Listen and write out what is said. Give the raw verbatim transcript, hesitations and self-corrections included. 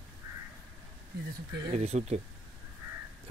இது சுற்றி. இது சுற்று.